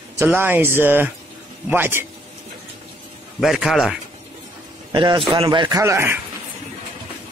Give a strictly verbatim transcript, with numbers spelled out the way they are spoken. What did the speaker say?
The line is uh, white, white color. Let us find white color.